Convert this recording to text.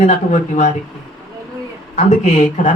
వారికి. అందుకే ఇక్కడ.